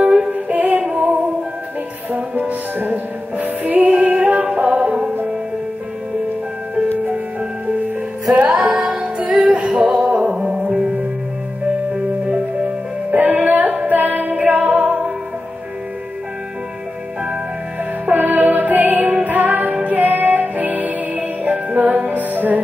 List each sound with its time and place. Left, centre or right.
0.3 s music: right
2.4 s music: right
8.7 s music: centre
9.0 s music: right
13.1 s music: right
18.1 s music: right